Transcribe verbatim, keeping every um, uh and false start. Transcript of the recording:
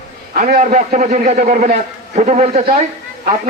আমি আর বক্তব্য দীর্ঘায়িত করবো না, শুধু বলতে চাই আপনার।